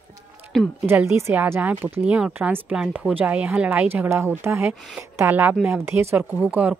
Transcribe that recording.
जल्दी से आ जाएं पुतलियाँ और ट्रांसप्लांट हो जाए। यहाँ लड़ाई झगड़ा होता है तालाब में अवधेश और कुहू का, और।